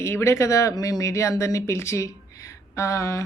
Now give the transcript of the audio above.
ఈవిడే కదా మీ మీడియా అందరినీ పిలిచి.